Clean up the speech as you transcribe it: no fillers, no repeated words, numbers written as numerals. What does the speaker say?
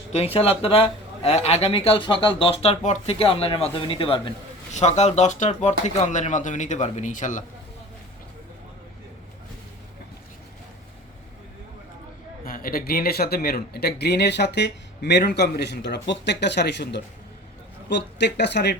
তো ইনশাল্লাহ আপনারা আগামীকাল সকাল 10টার পর থেকে অনলাইনের মাধ্যমে নিতে পারবেন। সকাল 10টার পর থেকে অনলাইনের মাধ্যমে নিতে পারবেন ইনশাল্লাহ। হ্যাঁ, এটা গ্রিনের সাথে মেরুন, এটা গ্রিনের সাথে মেরুন কম্বিনেশন করা। প্রত্যেকটা শাড়ি সুন্দর, প্রত্যেকটা শাড়ির।